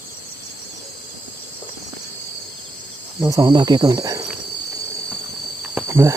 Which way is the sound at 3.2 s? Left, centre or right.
Centre.